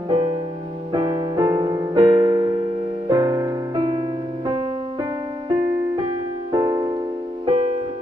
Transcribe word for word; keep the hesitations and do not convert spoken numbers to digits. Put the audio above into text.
(no speech)